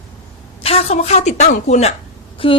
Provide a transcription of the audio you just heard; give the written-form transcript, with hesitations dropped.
ถ้าคำว่าค่าติดตั้งของคุณอะคือ